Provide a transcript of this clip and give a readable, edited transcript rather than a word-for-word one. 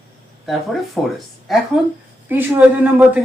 তারপরে 4s। এখন পি শুরু হয় 2 নম্বর থেকে।